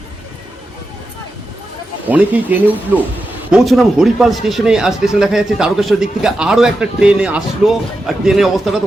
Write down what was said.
অনেকেই ট্রেনে উঠলো। পৌঁছলাম হরিপাল স্টেশনে। আর স্টেশনে দেখা যাচ্ছে তারকেশ্বর দিক থেকে আরও একটা ট্রেনে আসলো। আর ট্রেনের অবস্থাটা তো